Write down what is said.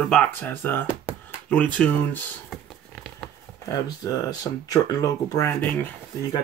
The box has the Looney Tunes, has some Jordan logo branding. Then you got